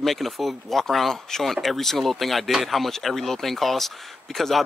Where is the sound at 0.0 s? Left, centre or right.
Centre.